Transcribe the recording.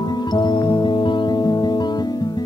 (no speech)